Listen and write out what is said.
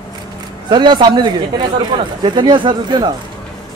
Sir यहाँ सामने देखिए। चैतन्य सर रुको ना। चैतन्य सर रुकिए ना।